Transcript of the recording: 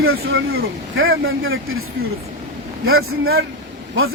Yine söylüyorum. T mendelekler istiyoruz. Gelsinler.